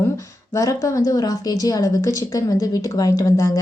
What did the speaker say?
வரப்போ வந்து ஒரு 1/2 கேஜி அளவுக்கு சிக்கன் வந்து வீட்டுக்கு வாங்கிட்டு வந்தாங்க.